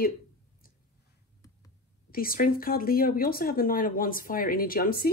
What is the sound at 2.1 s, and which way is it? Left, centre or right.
Speech, left.